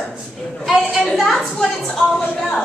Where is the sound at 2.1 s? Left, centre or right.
Centre.